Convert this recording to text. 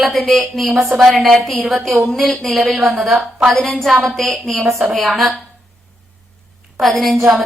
കേരളത്തിന്റെ നിയമസഭ 2021 നിലവിൽ വന്നത് 15ാമത്തെ നിയമസഭയാണ്. 15ാമത്തെ.